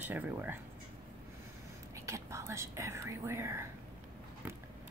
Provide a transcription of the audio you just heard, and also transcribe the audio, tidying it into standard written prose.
Everywhere. I get polish everywhere.